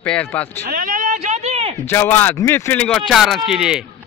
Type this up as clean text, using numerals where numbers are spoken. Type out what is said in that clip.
Pace bast Jawad miss fielding और 4 run के लिए।